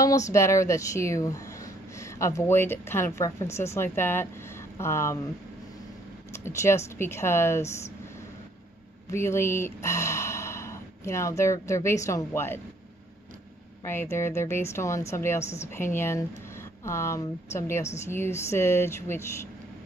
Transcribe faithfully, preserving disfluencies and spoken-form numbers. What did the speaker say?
Almost better that you avoid kind of references like that, um, just because really, you know, they're, they're based on what, right? They're, they're based on somebody else's opinion, um, somebody else's usage, which